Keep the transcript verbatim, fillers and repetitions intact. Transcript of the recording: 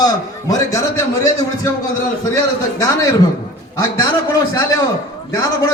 ಮರಿ ಘನತೆ ಮರ್ಯಾದೆ ಉಳಿಸ್ಕೋಬೇಕು ಅಂದ್ರೆ ಅಲ್ಲಿ ಸರಿಯಾದಂತ ಜ್ಞಾನ ಇರಬೇಕು. ಆ ಜ್ಞಾನ ಕೊಡೋ ಶಾಲೆ, ಜ್ಞಾನ ಕೊಡೋ.